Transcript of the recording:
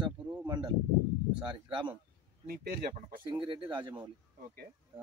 Mandal, sorry గ్రామం. మీ పేరు చెప్పండి ఫస్ట్. సింగిరెడ్డి రాజమౌళి. ఓకే.